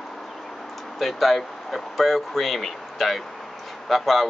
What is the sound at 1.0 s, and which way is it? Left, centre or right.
Speech, centre.